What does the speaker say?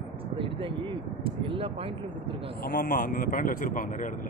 அதை இடிதாங்கி எல்லா பாயிண்ட்லையும் கொடுத்துருக்காங்க. ஆமாம் ஆமாம், அந்தந்த பாயிண்டில் வச்சுருப்பாங்க நிறைய இடத்துல.